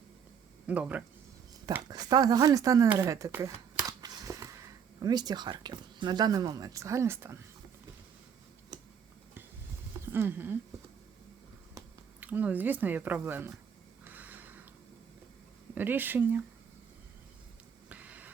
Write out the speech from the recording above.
Добре. Так, загальний стан енергетики у місті Харків на даний момент. Загальний стан. Угу. Ну, звісно, є проблеми. Рішення.